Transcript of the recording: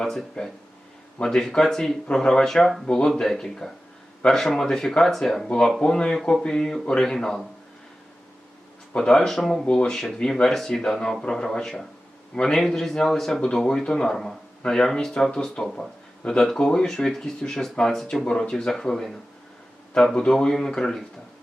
25. Модифікацій програвача було декілька. Перша модифікація була повною копією оригіналу. В подальшому було ще дві версії даного програвача. Вони відрізнялися будовою тонарма, наявністю автостопа, додатковою швидкістю 16 оборотів за хвилину та будовою мікроліфта.